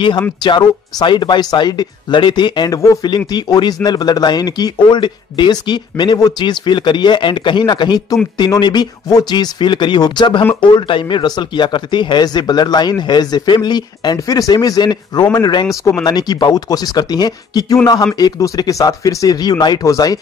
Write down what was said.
ये हम चारों side by side लड़े थे एंड वो फीलिंग थी original blood line की, ओल्ड डेज की। मैंने वो चीज फील करी है एंड कहीं ना कहीं तुम तीनों ने भी वो चीज फील करी हो जब हम ओल्ड टाइम में रसल किया करते थे as a blood line, as a family. And फिर सेमी ज़ेन रोमन रेंस को मनाने की बहुत कोशिश करती हैं कि क्यों ना हम एक दूसरे के साथ फिर से रीयूनाइट हो जाएं।